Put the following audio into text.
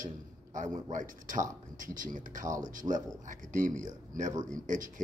I went right to the top in teaching at the college level, academia, never in education.